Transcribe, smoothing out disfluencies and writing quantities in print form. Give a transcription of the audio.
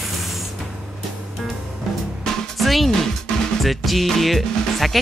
ついにズッチー流酒。